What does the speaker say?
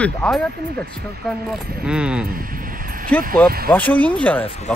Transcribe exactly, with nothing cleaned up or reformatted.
ああやって見たら近く感じますね。うん。結構やっぱ場所いいんじゃないですか。